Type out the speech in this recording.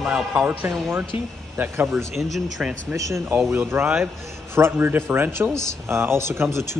Mile powertrain warranty that covers engine, transmission, all-wheel drive, front and rear differentials. Also comes with two